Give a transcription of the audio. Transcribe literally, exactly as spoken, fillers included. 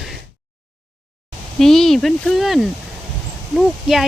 นี่เพื่อนๆ ลูกใหญ่